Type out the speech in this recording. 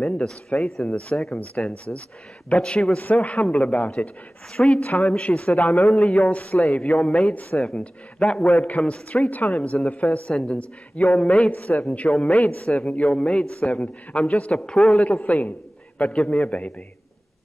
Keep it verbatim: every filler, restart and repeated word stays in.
Tremendous faith in the circumstances, but she was so humble about it. Three times she said, I'm only your slave, your maidservant. That word comes three times in the first sentence. Your maidservant, your maidservant, your maidservant. I'm just a poor little thing, but give me a baby.